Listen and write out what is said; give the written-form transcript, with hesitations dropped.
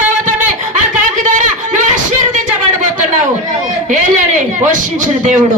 అవుతున్నాయి. ఆ కాకి ద్వారా నువ్వు ఆశీర్వదించబడబోతున్నావు. ఏలియాని పోషించిన దేవుడు.